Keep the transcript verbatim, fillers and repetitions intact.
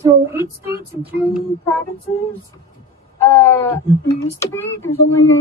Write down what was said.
So eight states and two provinces. Uh, there used to be. There's only.